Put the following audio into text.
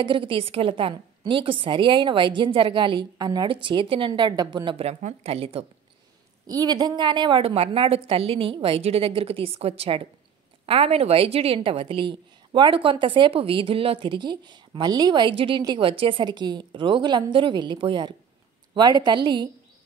దగ్గరకు తీసుకువెళతాను, నీకు సరి అయిన వైద్యం జరగాలి అన్నాడు చేతి నిండా డబ్బున్న బ్రహ్మం తల్లితో. ఈ విధంగానే వాడు మర్నాడు తల్లిని వైద్యుడి దగ్గరకు తీసుకొచ్చాడు. ఆమెను వైద్యుడి ఇంట వదిలి వాడు కొంతసేపు వీధుల్లో తిరిగి మళ్ళీ వైద్యుడింటికి వచ్చేసరికి రోగులందరూ వెళ్ళిపోయారు. వాడి తల్లి